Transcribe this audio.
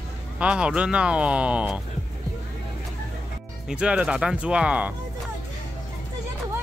啊，好热闹哦！你最爱的打弹珠啊！这些图。